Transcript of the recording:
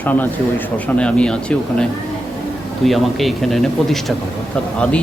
আছে, ওই শ্মশানে আমি আছি, ওখানে তুই আমাকে এখানে এনে প্রতিষ্ঠা কর। অর্থাৎ আদি।